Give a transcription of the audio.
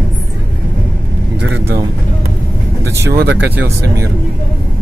Дурдом. До чего докатился мир.